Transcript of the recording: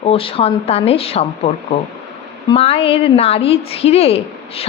ও সন্তানের সম্পর্ক। মায়ের নাড়ি ছিঁড়ে।